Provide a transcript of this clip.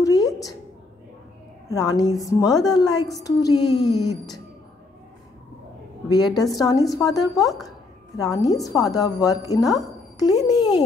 Read? Rani's mother likes to read. Where does Rani's father work? Rani's father work in a clinic.